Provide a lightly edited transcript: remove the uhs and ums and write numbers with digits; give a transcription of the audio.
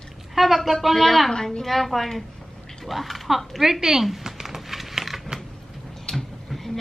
How about that one na lang? Ano ko ani. Wow. Rating.